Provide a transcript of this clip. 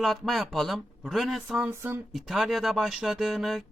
Hatırlatma yapalım. Rönesans'ın İtalya'da başladığını,